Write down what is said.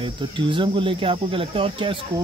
तो टूरिज्म को लेके आपको क्या लगता है और क्या स्कोप?